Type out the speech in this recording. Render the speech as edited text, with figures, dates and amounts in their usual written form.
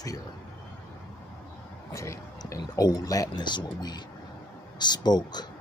Okay, and Old Latin is what we spoke.